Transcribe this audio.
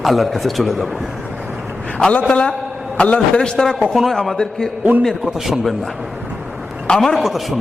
আল্লাহর কাছে চলে যাব। আল্লাহ তাআলা, আল্লাহর ফেরেশতারা কখনোই আমাদেরকে অন্যের কথা শুনবেন না, আমার কথা শুনবেন।